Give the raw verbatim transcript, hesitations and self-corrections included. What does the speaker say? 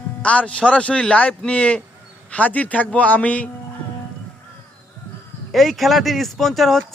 আর সরাসরি লাইভ নিয়ে হাজির থাকবো আমি। এই খেলাটির স্পন্সর হচ্ছে।